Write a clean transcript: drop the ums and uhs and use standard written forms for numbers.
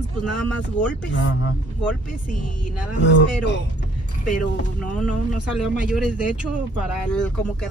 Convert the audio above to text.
Pues nada más golpes, golpes y nada más, pero no salió a mayores. De hecho, para el como quedó.